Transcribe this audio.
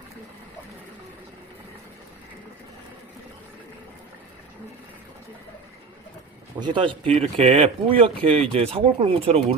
보시다시피 이렇게 뿌옇게 이제 사골국물처럼.